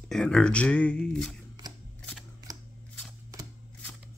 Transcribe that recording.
Energy.